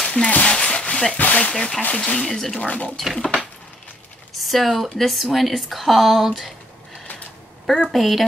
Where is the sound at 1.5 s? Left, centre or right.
Centre.